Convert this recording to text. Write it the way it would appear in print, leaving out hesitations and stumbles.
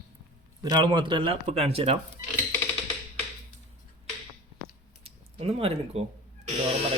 ഒരാൾ മാത്രമല്ല, ഇപ്പോൾ കാണിച്ചു തരാം. ഒന്ന് മാറി നിൽക്കുമോ?